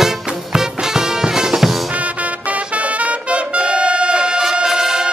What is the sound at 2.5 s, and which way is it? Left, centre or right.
Brass instrument, right.